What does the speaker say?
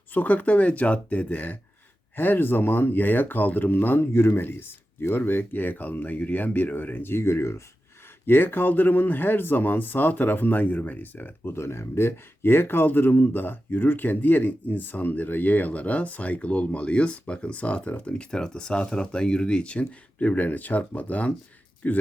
Sokakta ve caddede her zaman yaya kaldırımından yürümeliyiz diyor ve yaya kaldırımından yürüyen bir öğrenciyi görüyoruz. Yaya kaldırımının her zaman sağ tarafından yürümeliyiz. Evet, bu da önemli. Yaya kaldırımında yürürken diğer insanlara, yayalara saygılı olmalıyız. Bakın sağ taraftan, iki tarafta sağ taraftan yürüdüğü için birbirlerine çarpmadan güzel.